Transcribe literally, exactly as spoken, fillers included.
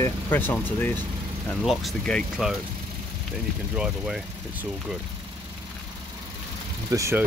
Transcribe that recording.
Press onto this and locks the gate closed. Then you can drive away. It's all good. Just show